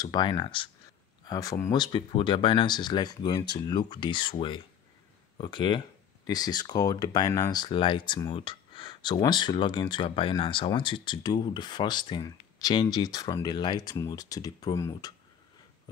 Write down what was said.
To Binance. For most people, their Binance is likely going to look this way. Okay, this is called the Binance Lite mode. So once you log into your Binance, I want you to do the first thing, change it from the Lite mode to the Pro mode.